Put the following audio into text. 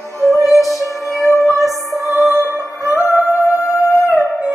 Wishing you were somehow.